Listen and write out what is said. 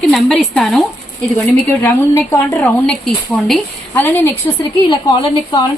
Number ఇస్తాను. ఇదిగోండి, మీకు రౌండ్ నెక్ కావాలంటే రౌండ్ నెక్ తీసుకోండి. అలానే నెక్స్ట్ వచ్చరికి ఇలా కాలర్ నెక్ కావాలంటే.